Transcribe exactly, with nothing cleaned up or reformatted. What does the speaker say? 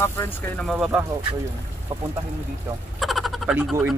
Mga friends kayo na mababaho, so yun, papuntahin mo dito. Paliguin.